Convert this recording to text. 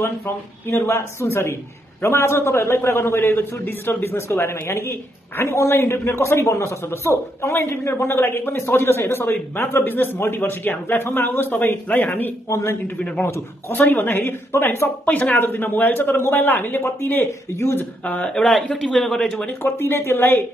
From Inaruwa Sunsari. र म आज तपाईँहरूलाई कुरा गर्न गइरहेको छु डिजिटल बिजनेसको बारेमा, यानि कि हामी अनलाइन इन्टरप्रेन्योर कसरी बन्न सक्छौँ त। So online entrepreneur बन्नको लागि एकदमै सजिलो छ। हेर्नुहोस्, तपाईँ मात्र बिजनेस मल्टिभर्सिटी हाम्रो प्लेटफर्ममा आउनुहोस्, तपाईँलाई हामी अनलाइन इन्टरप्रेन्योर बनाउँछौँ। कसरी भन्दाखेरि तपाईँ हामी सबैसँग आजको दिनमा मोबाइल छ, तर मोबाइललाई हामीले कतिले युज एउटा इफेक्टिभ वेमा गरिरहेछौँ भने कतिले त्यसलाई।